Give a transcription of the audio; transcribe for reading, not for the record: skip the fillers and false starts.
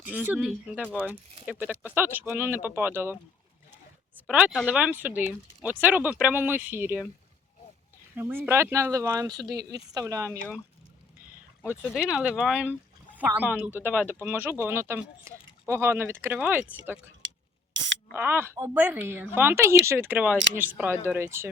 Сюди. Мгм, давай. Якби так поставити, щоб воно не попадало. Спрайт наливаємо сюди. Оце робимо в прямому ефірі. Спрайт наливаємо сюди, відставляємо його. От сюди наливаємо Фанту. Фанту. Давай допоможу, бо воно там погано відкривається так. А, Обережно. Фанта гірше відкривається, ніж спрайт, до речі.